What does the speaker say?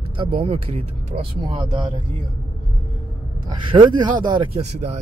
Tá bom, meu querido. Próximo radar ali, ó. Tá cheio de radar aqui a cidade.